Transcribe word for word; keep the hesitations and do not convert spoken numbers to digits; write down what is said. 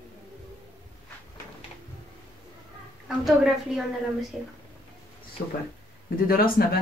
Autograf Lionela Messiego. Super. Gdy dorosnę,